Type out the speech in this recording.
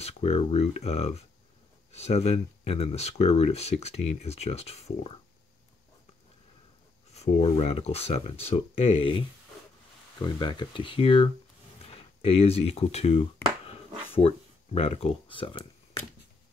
Square root of 7, and then the square root of 16 is just 4. 4 radical 7. So A, going back up to here, A is equal to 4 radical 7.